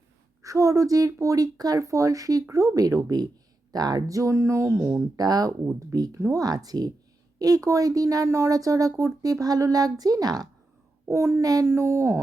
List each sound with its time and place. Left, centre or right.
0.4 s speech: right
5.1 s speech: right
11.1 s speech: right
11.6 s speech: right